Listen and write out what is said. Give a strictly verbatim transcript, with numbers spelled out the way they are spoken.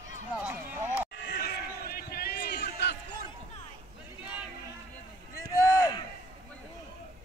Nimeni!